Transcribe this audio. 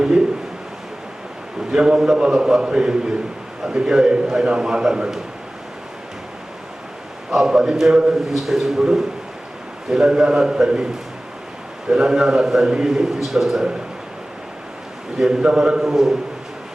ఉద్యమంలో వాళ్ళ పాత్ర ఏం లేదు. అందుకే ఆయన ఆ మాట అన్నాడు. ఆ బలిదేవతని తీసుకొచ్చి ఇప్పుడు తెలంగాణ తల్లిని తీసుకొస్తారు. ఇది ఎంతవరకు?